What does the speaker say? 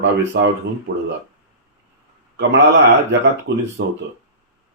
थोडा विसावा घेऊन पुढे जात. कमळाला जगात कुणीच नव्हतं.